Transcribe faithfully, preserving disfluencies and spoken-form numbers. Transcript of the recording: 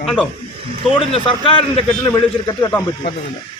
കണ്ടോ, തോടിന്റെ സർക്കാരിന്റെ കെട്ടിന് മേളിൽ വെച്ചൊരു കെട്ട് കെട്ടാൻ പറ്റും. പറ്റത്തില്ല.